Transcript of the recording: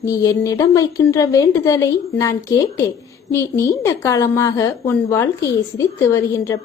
நீ என்னிடம் வைக்கின்ற வேண்டுதலை நான் கேட்டேன். நீ நீண்ட காலமாக உன் வாழ்க்கையை சிதைத்து வருகின்ற.